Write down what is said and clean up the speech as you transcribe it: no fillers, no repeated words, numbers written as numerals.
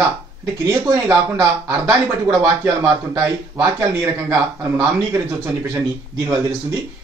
అంటే క్రియతోనే కాకుండా అర్థాన్ని బట్టి కూడా వాక్యాలు మారుతుంటాయి. వాక్యాలను ఈ రకంగా మనం నామనీకరించవచ్చు అని చెప్పేసి దీనివల్ల తెలుస్తుంది.